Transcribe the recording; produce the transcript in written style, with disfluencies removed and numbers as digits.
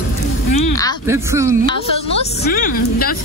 Apfelmus. Apfelmus? Das.